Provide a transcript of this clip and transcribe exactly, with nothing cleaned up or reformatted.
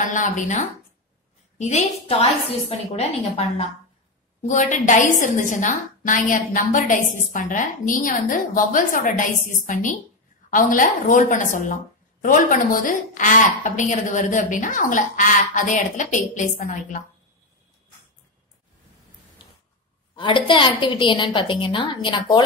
பண்ணலாம் அப்படின்னா இதே டாய்ஸ் யூஸ் பண்ணி கூட நீங்க பண்ணலாம். உங்ககிட்ட டைஸ் இருந்துச்சுன்னா நான் இங்க number dies use பண்றேன். நீங்க வந்து வவல்ஸோட டைஸ் யூஸ் பண்ணி அவங்கள ரோல் பண்ண சொல்லலாம். ரோல் பண்ணும்போது ஆ அப்படிங்கிறது வருது அப்படின்னா அவங்கள ஆ அதே இடத்துல பிளேஸ் பண்ண வைக்கலாம். அடுத்த ஆக்டிவிட்டி என்னன்னு பாத்தீங்கன்னா இங்க நான் கோல